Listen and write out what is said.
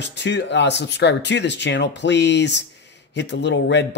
Subscriber to this channel, please hit the little red